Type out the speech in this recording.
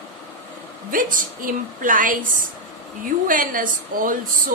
Which implies UN is also